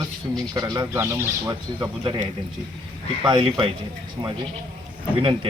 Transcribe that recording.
Swimming करायला जाणं महत्त्वाची जबाबदारी आहे त्यांची, ती पाळली पाहिजे असं माझी विनंती आहे.